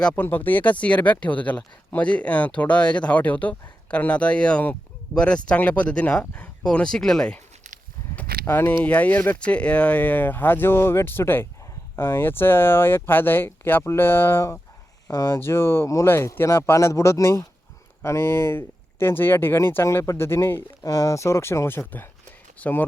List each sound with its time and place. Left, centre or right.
0.0 s speech: centre
0.3 s speech: left
8.1 s speech: left
22.5 s speech: centre